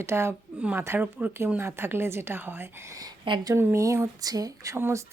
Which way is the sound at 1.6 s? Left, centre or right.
Right.